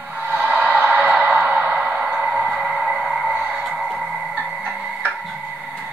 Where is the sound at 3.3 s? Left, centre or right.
Right.